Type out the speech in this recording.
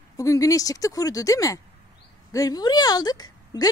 Bugün güneş çıktı, kurudu değil mi? Garibi buraya aldık.